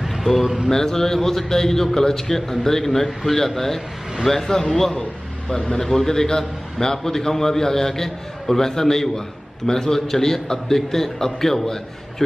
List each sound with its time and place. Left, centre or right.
0.0 s a sound: centre
0.7 s a man's voice: centre
5.5 s a man's voice: left